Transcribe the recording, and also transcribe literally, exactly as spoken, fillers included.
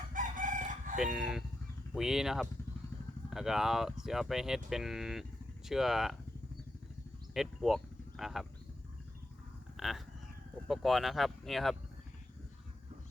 เป็นปุ๋ยนะครับ แล้วก็เอาสิเอาไปเฮ็ดเป็นเชื้อ เห็ดปวกนะครับ อ่ะ อุปกรณ์นะครับนี่ครับ